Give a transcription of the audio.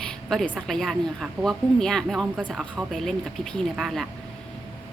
ก็เดี๋ยวสักระยะหนึ่งอะค่ะ เพราะว่าพรุ่งนี้แม่อ้อมก็จะเอาเข้าไปเล่นกับพี่ๆในบ้านละ